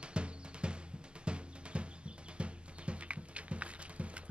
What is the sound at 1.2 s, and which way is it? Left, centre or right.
Music, right.